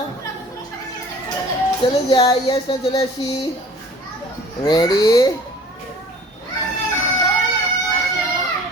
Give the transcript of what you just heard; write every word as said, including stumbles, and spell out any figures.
চলে যাই, ইয়াসনা চলে আসি। রেডি?